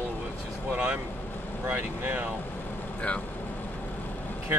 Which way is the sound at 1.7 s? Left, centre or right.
Right.